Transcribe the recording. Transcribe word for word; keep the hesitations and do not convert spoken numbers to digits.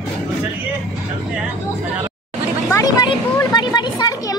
तो चलिए चलते हैं। बड़ी बड़ी पुल, बड़ी बड़ी सड़कें।